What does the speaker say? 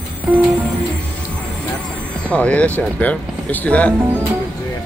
Oh yeah, that sounds better. Let's do that.